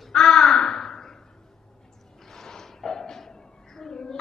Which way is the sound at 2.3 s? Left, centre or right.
Centre.